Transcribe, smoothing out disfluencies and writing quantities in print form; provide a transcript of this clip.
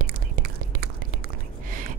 Tingly, tingly, tingly, tingly.